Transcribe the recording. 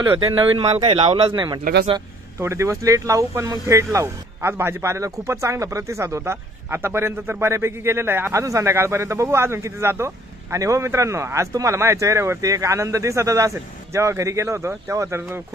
होते, नवीन माल काही लावलाच नाही. म्हटलं कसं थोडे दिवस लेट लावू, पण मग थेट लावू. आज भाजीपाल्याला खूपच चांगला प्रतिसाद होता. आतापर्यंत तर बऱ्यापैकी गेलेला आहे. अजून संध्याकाळपर्यंत बघू अजून किती जातो. आणि हो मित्रांनो, आज तुम्हाला माझ्या चेहऱ्यावरती एक आनंद दिसतच असेल. जेव्हा घरी गेलो होतो तेव्हा तर.